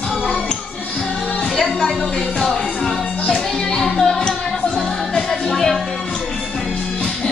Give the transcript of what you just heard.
Ilan ba itong dito? Pakita niyo yung tono ng ano ko sa susunod na.